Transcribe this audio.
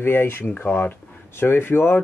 Aviation card. So if you are